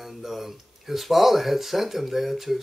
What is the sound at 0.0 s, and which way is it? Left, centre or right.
Speech, centre.